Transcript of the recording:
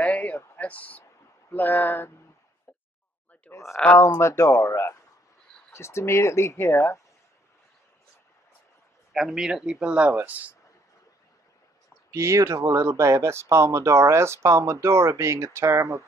Bay of Espalmador. Just immediately here and immediately below us. Beautiful little bay of Espalmador. Espalmador being a term of